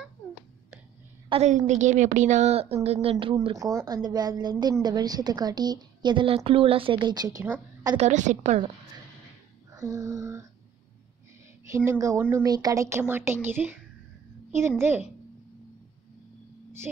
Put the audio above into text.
அது இந்த கேம் எப்படின்னா, அங்கங்கே ரூம் இருக்கும். அந்த அதுலேருந்து இந்த வெளிச்சத்தை காட்டி எதெல்லாம் க்ளூலாம் சேகரித்து வைக்கணும். அதுக்கப்புறம் செட் பண்ணணும். என்னங்க ஒன்றுமே கிடைக்க மாட்டேங்குது. இது வந்து.